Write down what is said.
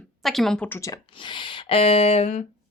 Takie mam poczucie.